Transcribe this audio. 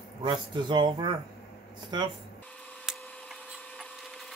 Rust dissolver stuff.